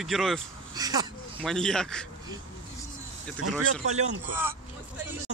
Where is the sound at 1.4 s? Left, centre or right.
Centre.